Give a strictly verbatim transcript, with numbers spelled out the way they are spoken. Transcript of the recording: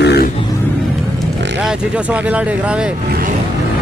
Yan, si Joshua Velarde, grabe.